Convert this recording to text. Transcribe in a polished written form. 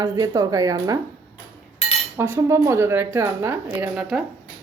দিয়ে তরকারি রান্না। অসম্ভব মজাদার একটা রান্না এই রান্নাটা।